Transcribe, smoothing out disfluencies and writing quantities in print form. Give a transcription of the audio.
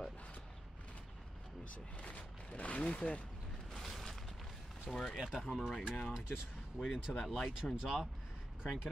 But let me see. Get underneath it. So we're at the Hummer right now. I just wait until that light turns off, crank it.